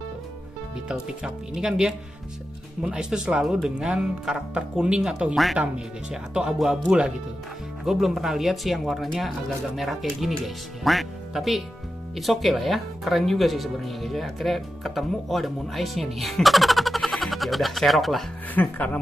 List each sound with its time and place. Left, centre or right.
0.8 s speech: centre
5.3 s speech: centre
5.6 s speech: centre
7.8 s speech: centre
18.5 s speech: left